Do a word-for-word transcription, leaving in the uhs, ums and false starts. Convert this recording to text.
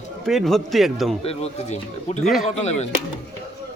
পেট ভর্তি একদম। পেট ভর্তি ডিম। পুঁটি কটা কত নেবেন?